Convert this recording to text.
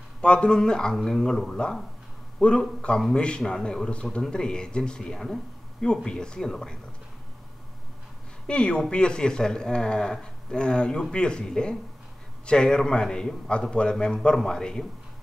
11 അംഗങ്ങളുള്ള ഒരു കമ്മീഷനാണ്, ഒരു സ്വതന്ത്ര ഏജൻസിയാണ് UPSC എന്ന് പറയുന്നത്. ഈ UPSCയിലെ ചെയർമാനെയും അതുപോലെ മെമ്പർമാരെയും.